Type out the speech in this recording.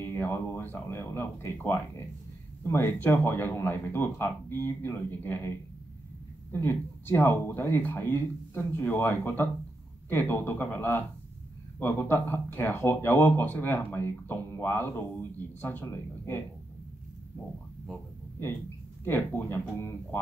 嘅海報嗰時候咧，我覺得好奇怪嘅，因為張學友同黎明都會拍呢類型嘅戲，跟住之後第一次睇，跟住我係覺得，跟住到今日啦，我係覺得其實學友嗰個角色咧係咪動畫嗰度延伸出嚟嘅？跟住冇啊，冇。因為跟住半人半怪。